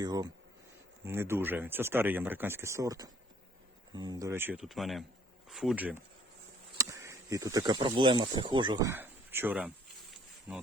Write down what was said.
Його не дуже. Це старий американський сорт. До речі, тут в мене Фуджі. І тут така проблема, приходжу вчора. Ну,